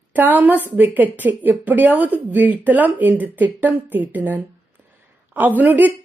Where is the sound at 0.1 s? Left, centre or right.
Right.